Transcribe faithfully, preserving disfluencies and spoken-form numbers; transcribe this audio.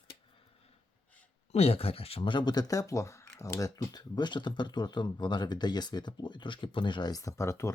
Ну, як гаряча, може бути тепло, але тут вища температура, то вона вже віддає своє тепло і трошки понижається температура.